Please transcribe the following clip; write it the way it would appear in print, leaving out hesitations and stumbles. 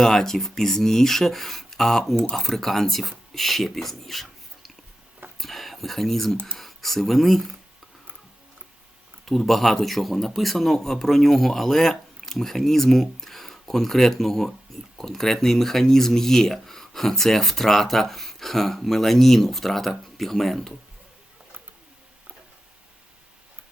Азіатів пізніше, а у африканців ще пізніше. Механізм сивини. Тут багато чого написано про нього, але механізму конкретного, конкретний механізм є. Це втрата меланіну, втрата пігменту.